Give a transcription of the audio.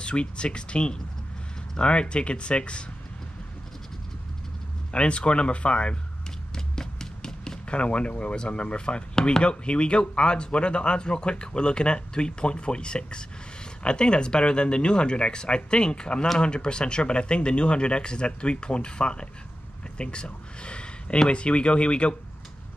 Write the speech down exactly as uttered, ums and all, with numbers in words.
Sweet sixteen. All right, ticket six. I didn't score number five. Kind of wonder where it was on number five. Here we go. Here we go. Odds. What are the odds real quick? We're looking at three point four six. I think that's better than the new hundred X. I think, I'm not a hundred percent sure, but I think the new hundred X is at three point five. I think so. Anyways, here we go. Here we go.